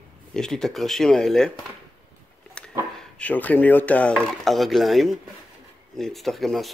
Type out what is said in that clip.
יש לי את הקרשים האלה שהולכים להיות הרגליים. אני אצטרך גם לעשות.